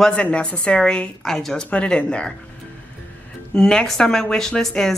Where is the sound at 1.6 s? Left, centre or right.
Centre.